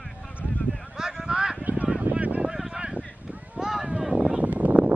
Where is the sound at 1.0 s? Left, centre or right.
Centre.